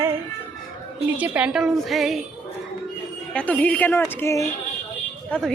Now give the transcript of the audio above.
নিচে প্যান্টালুন্স হ্যায়। এত ভিড় কেন আজকে? এত।